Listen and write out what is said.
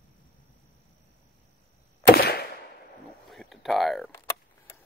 Nope, hit the tire.